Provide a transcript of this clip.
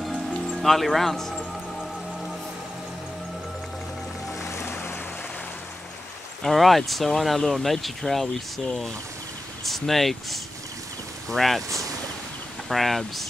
Nightly rounds. Alright, so on our little nature trail we saw snakes, rats, crabs.